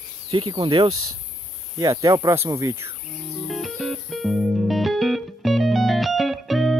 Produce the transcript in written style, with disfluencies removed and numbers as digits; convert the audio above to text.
Fique com Deus e até o próximo vídeo.